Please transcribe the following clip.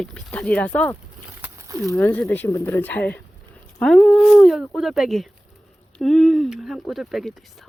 비탈이라서 연세 드신 분들은 잘. 아유, 여기 꼬들빼기. 한 꼬들빼기도 있어.